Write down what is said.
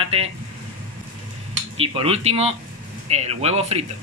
Y por último, el huevo frito.